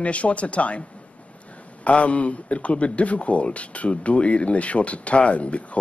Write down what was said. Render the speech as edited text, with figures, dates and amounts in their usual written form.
In a shorter time? It could be difficult to do it in a shorter time because